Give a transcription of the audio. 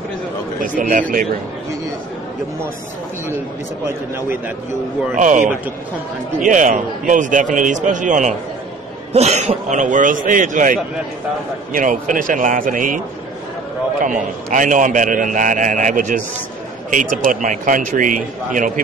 Okay. It's the left labrum. You must feel disappointed in a way that you weren't able to come and do. Yeah, most definitely, especially on a world stage, like, you know, finishing last in the heat. Come on, I know I'm better than that, and I would just hate to put my country, you know, people.